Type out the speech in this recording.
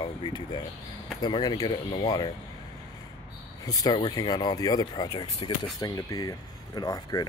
I'll redo that. Then we're going to get it in the water and start working on all the other projects to get this thing to be an off-grid.